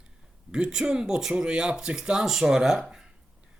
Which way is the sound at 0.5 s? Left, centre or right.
Centre.